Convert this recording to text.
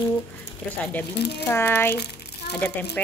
terus ada bingkai, ada tempe.